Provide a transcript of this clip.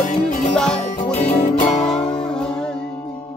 What do you like? What do you like?